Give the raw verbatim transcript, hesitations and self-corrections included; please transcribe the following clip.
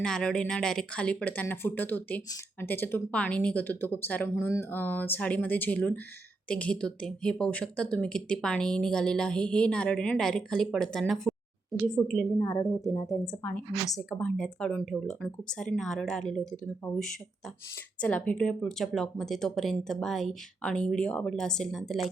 नारळ आहे ना डायरेक्ट खाली पडताना फुटत होते आणि त्याच्यातून पाणी निघत होतं खूप सारं, म्हणून साडीमध्ये झेलून ते घेत होते. हे पाहू शकता तुम्ही किती पाणी निघालेलं आहे. हे नारळ आहे ना डायरेक्ट खाली पडताना फुट जे फुटलेले नारळ होते ना त्यांचं पाणी आम्ही असं एका भांड्यात काढून ठेवलं आणि खूप सारे नारळ आलेले होते, तुम्ही पाहू शकता. चला भेटूया पुढच्या ब्लॉगमध्ये, तोपर्यंत बाय. आणि व्हिडिओ आवडला असेल ना तर लाईक.